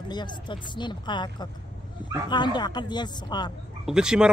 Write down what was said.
ليا في 6 سنين بقى هكاك، بقى عنده عقل ديال الصغار. وقلتي ما.